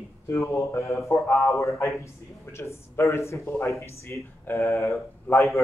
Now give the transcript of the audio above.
for our IPC, which is very simple IPC library.